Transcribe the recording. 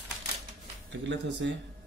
કેટલા થશે?